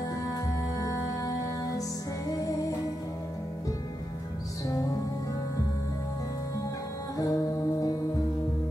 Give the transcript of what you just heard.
Say.